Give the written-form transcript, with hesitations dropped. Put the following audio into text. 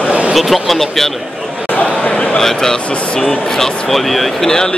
So droppt man noch gerne. Alter, es ist so krass voll hier. Ich bin ehrlich.